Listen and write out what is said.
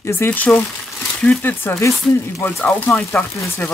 Ihr seht schon, Tüte zerrissen. Ich wollte es aufmachen. Ich dachte, das wäre